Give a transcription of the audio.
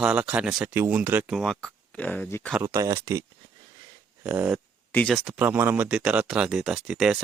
खाण्यासाठी उंदरं किंवा जी खारुताई असते ती जास्त प्रमाणामध्ये त्याला त्रास देत असते.